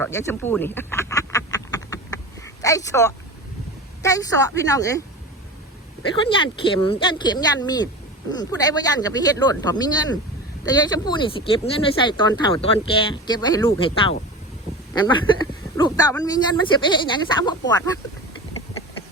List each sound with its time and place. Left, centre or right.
0.0 s duck: centre
4.0 s speech: centre
6.2 s speech: centre